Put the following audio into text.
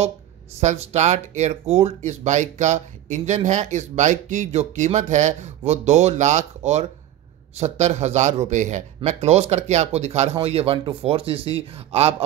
Self start air cooled इस bike का engine है। इस बाइक की जो कीमत है वो 2,70,000 रुपये है। मैं क्लोज करके आपको दिखा रहा हूँ। ये 124 cc आप।